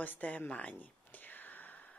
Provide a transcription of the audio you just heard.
Postaje manji.